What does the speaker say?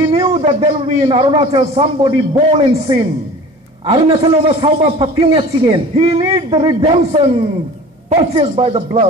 He knew that there will be in Arunachal somebody born in sin. Arunachaloba saoba papi ong·e atchigen. He need the redemption purchased by the blood.